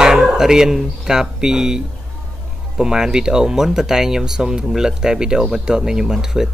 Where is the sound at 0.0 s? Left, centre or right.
Centre.